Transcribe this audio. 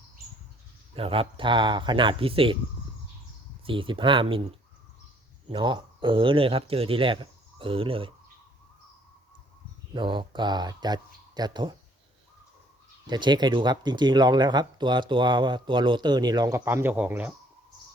นะครับ ถ้าขนาดพิเศษ 45 มิล เนาะเออเลยครับ เจอที่แรก เออเลย เนาะก็จะเช็คให้ดูครับ จริงๆ ลองแล้วครับ ตัวโรเตอร์นี่ลองกับปั๊มเจ้าของแล้ว